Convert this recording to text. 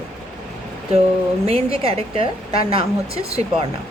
তো মেন যে ক্যারেক্টার তার নাম হচ্ছে শ্রীপর্ণা।